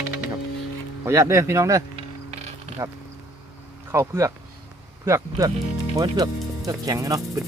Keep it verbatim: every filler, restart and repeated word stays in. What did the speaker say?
นี่ครับ ขออนุญาตเด้อพี่น้องเด้อ นี่ครับ ข้าวเพือก เพือกเพือกเพราะมันเพือกเพือกแข็งเนาะเป็น